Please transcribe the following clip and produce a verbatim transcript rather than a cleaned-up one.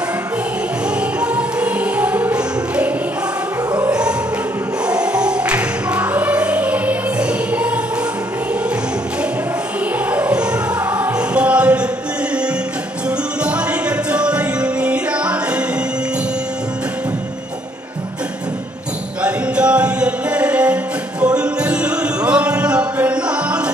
പാലെടുത്ത് ചുടുതാരികച്ചോരയിൽ നീരാട്. കരിങ്കാളിയല്ലേ കൊടുങ്ങല്ലൂരു വാഴണ പെണ്ണാണ്.